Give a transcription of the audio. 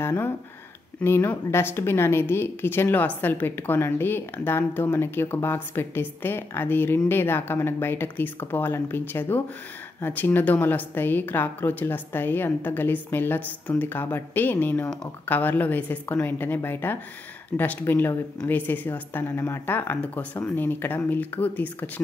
నేను డస్ట్బిన్ అనేది కిచెన్లో అస్సలు పెట్టుకోనండి. దాంతో మనకి ఒక బాక్స్ పెట్టేస్తే అది రెండేదాకా మనకు బయటకు తీసుకుపోవాలనిపించదు. చిన్న దోమలు వస్తాయి, క్రాక్రోచ్లు వస్తాయి, అంత గలీజ్ స్మెల్ వస్తుంది. కాబట్టి నేను ఒక కవర్లో వేసేసుకొని వెంటనే బయట డస్ట్బిన్లో వేసేసి వస్తానన్నమాట. అందుకోసం నేను ఇక్కడ మిల్క్ తీసుకొచ్చిన.